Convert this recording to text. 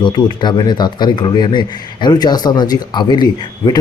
હતું. રીટાબેને તાત્કાલિક ગરોડિયાને એરુ ચાર રસ્તા નજીક આવેલી.